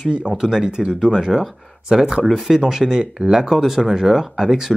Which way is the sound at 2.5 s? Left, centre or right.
Centre.